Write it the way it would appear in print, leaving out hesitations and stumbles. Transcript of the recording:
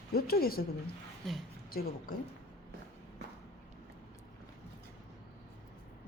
이쪽에서 그러면 네. 찍어볼까요?